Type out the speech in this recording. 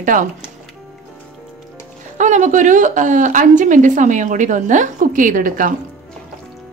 കേട്ടോ. അപ്പോൾ നമുക്കൊരു 5 മിനിറ്റ് സമയം കൂടി ഇതൊന്ന് കുക്ക് ചെയ്തെടുക്കാം.